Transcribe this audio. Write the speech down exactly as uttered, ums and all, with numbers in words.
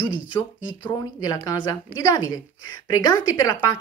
Giudizio i troni della casa di Davide. Pregate per la pace.